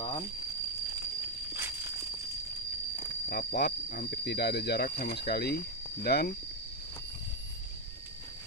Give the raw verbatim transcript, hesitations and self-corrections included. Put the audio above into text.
Rapat, hampir tidak ada jarak sama sekali, dan.